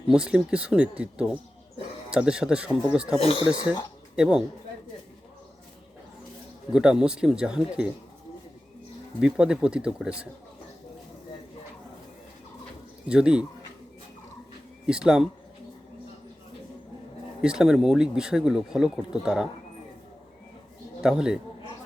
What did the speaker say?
মুসলিম কিছু নেতৃত্ব তাদের সাথে সম্পর্ক স্থাপন করেছে এবং গোটা মুসলিম জাহানকে বিপদে পতিত করেছে। যদি ইসলামের মৌলিক বিষয়গুলো ফলো করতো তারা, তাহলে।